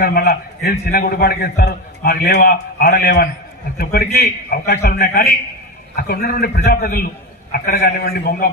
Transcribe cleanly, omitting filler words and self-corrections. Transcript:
మళ్ళా ఏం చిన్న గుడిపాడికి ఇస్తారు, మాకు లేవా ఆడలేవా అని. ప్రతి ఒక్కరికి అవకాశాలు ఉన్నాయి. కానీ అక్కడ ఉన్నటువంటి ప్రజాప్రతినిధులు అక్కడ కానివ్వండి, బొంగ.